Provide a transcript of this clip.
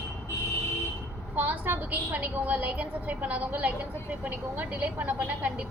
ஃபாஸ்ட்டாக புக்கிங் பண்ணிக்கோங்க. Like and subscribe பண்ணாதவங்க like and subscribe பண்ணிக்கோங்க. டிலே பண்ண பண்ண கண்டிப்பாக.